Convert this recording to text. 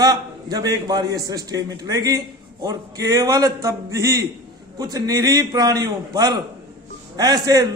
जब एक बार ये सृष्टि मिट लेगी और केवल तब भी कुछ निरीह प्राणियों पर ऐसे।